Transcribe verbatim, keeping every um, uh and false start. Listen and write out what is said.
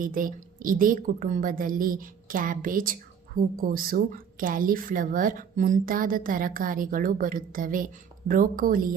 ಇದೆ. ಇದೇ ಕುಟುಂಬದಲ್ಲಿ ಕ್ಯಾಬೇಜ್, ಹೂಕೋಸು, ಕ್ಯಾಲಿಫ್ಲವರ್ ಮುಂತಾದ ತರಕಾರಿಗಳು ಬರುತ್ತವೆ. ಬ್ರೊಕೊಲಿಯ.